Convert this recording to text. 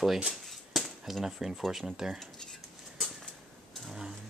Hopefully has enough reinforcement there.